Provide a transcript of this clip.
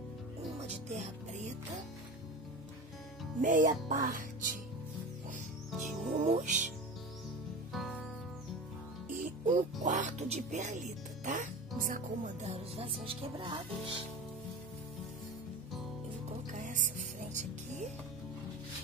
Uma de terra preta, meia parte de humus e um quarto de perlita, tá? Vamos acomodar os vasinhos quebrados. Eu vou colocar essa frente aqui.